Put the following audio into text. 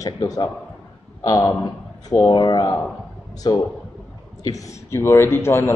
Check those out. So if you already joined.